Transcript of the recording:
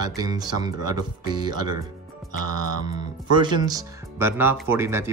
I think some of the other versions, but not for the